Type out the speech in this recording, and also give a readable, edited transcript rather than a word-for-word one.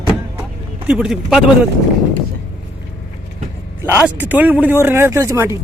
தீப்பொடி தீ பார்த்து பார்த்து பார்த்து. லாஸ்ட் தொழில் முடிஞ்சு ஒரு நேரத்தில் வச்சு மாட்டிக்கிட்டு.